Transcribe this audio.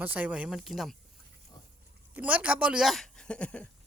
มาใส่ไว้ให้มันกินน้ำ กินเหมือนครับบ่เหลือ